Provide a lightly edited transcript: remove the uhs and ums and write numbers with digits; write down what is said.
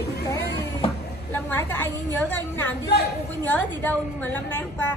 Thế năm ngoái các anh ấy nhớ các anh làm chứ cũng có nhớ gì đâu, nhưng mà năm nay hôm qua.